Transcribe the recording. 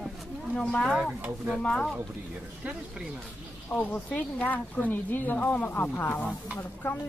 Normaal. Over de iris. Dat is prima. Over 14 dagen kun je die er allemaal afhalen. Maar dat kan nu.